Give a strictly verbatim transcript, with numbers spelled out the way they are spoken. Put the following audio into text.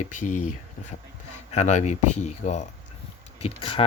พี นะครับฮานอย วี ไอ พี ก็ ผิดคาด